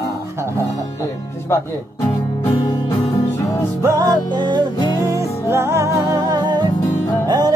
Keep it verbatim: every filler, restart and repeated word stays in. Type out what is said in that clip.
Yeah, she's back, yeah. She's back in his life. And